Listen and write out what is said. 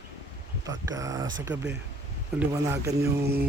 Pagka sa gabi, maliwanagan yung